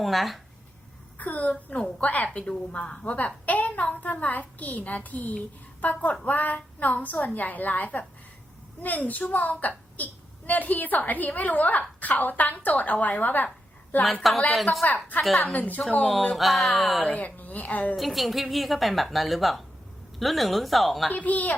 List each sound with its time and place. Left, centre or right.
0.0 s a woman's voice: centre
1.2 s a woman's voice: left
2.7 s a woman's voice: left
14.0 s a woman's voice: centre
14.8 s a woman's voice: left
16.3 s a woman's voice: centre
17.1 s a woman's voice: left
17.9 s a woman's voice: centre
21.1 s a woman's voice: left